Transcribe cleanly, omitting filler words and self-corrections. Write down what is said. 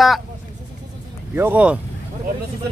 Yoko.